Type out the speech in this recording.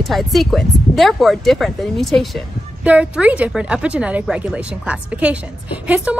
Sequence, therefore different than a mutation. There are three different epigenetic regulation classifications: histone.